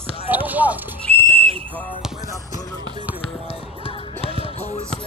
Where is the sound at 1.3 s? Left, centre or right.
Right.